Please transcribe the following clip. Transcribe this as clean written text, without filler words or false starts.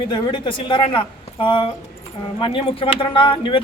दहिवडी तहसीलदारांना माननीय मुख्यमंत्र्यांना निवेदन.